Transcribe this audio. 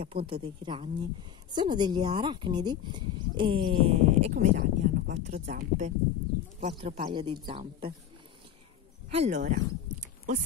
Appunto dei ragni. Sono degli aracnidi e come i ragni hanno quattro zampe, quattro paia di zampe. Allora,